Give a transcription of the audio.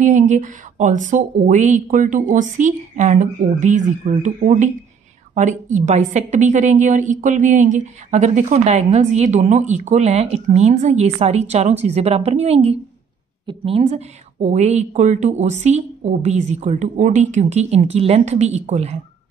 भी होंगे। Also OA equal to OC and OB is equal to OD, और bisect भी करेंगे और इक्वल भी होंगे। अगर देखो डायगोनल्स ये दोनों इक्वल हैं, it means ये सारी चारों चीजें बराबर नहीं होंगी। It means OA equal to OC, OB is equal to OD, क्योंकि इनकी लेंथ भी इक्वल है।